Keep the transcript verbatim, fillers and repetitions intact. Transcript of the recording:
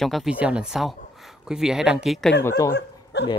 Trong các video lần sau. Quý vị hãy đăng ký kênh của tôi để.